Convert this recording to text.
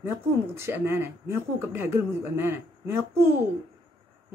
Meequu Muqdisho ammaanaya? Meequu gabdhaha Galmudug ammaanaya? Meequu?